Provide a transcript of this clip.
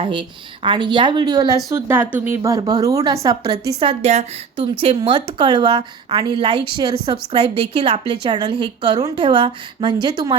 आहे. आणि या व्हिडिओला सुद्धा तुम्ही भरभरून असा प्रतिसाद द्या, तुमचे मत कळवा आणि like, share, subscribe देखील आपले चॅनल हे करून ठेवा, म्हणजे तुम्हाला.